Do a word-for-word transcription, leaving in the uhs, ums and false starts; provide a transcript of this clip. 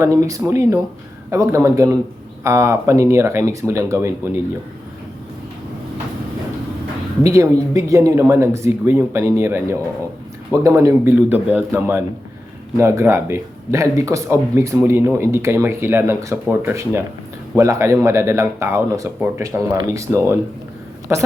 Ni Mygz Molino, ay wag naman ganun uh, paninira kay Mygz Molino ang gawin po ninyo. Bigyan, bigyan niyo naman ng zigway yung paninira niyo, oo. Wag naman yung below the belt naman na grabe. Dahil because of Mygz Molino, hindi kayo makikilala ng supporters niya. Wala kayong madadalang tao ng supporters ng Mamigs noon.